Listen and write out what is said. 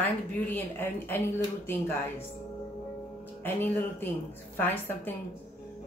Find the beauty in any little thing, guys. Any little thing. Find something.